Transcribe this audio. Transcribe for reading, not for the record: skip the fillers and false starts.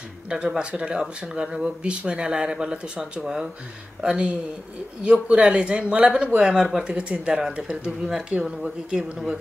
Doctor बास्कोटाले operation गर्नुभयो, 20 महिना लाएर बल्ल त्यो सन्चो भयो। अनि यो कुराले चाहिँ मलाई पनि बुवा आमाहरूप्रतिको चिन्ता रहन्थ्यो, फेरि दुख बिमार के हुनुभयो कि के हुनुभयो।